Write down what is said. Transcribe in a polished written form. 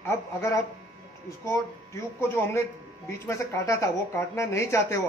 अब अगर आप इसको ट्यूब को जो हमने बीच में से काटा था वो काटना नहीं चाहते हो।